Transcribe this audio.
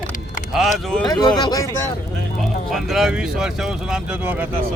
हा जवळजवळ 15-20 वर्षापासून आमच्या दोघाचा.